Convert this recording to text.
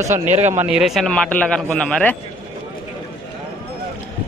So నేరుగా మన ఈరేషన్ మాటల్లో కనుక్కుందాం మరి.